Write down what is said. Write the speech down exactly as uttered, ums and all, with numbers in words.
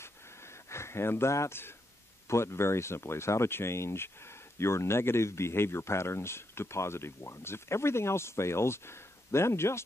And that, put very simply, is how to change your negative behavior patterns to positive ones. If everything else fails, then just